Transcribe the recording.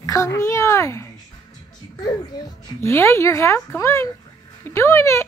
Come here. Yeah, you're half. Come on. You're doing it.